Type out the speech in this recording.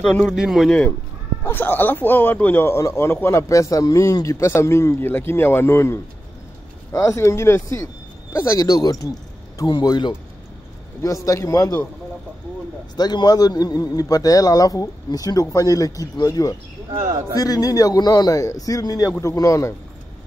Nurdin mwenyewe. Sasa alafu hao watu wenye wanakuwa na pesa mingi, pesa mingi lakini hawanoni. Sasa wengine si pesa kidogo tu, tumbo hilo. Unajua sitaki mwanzo nipate hela alafu nishindwe kufanya ile kitu, unajua. Siri nini ya kunona? Siri nini ya kutokunona?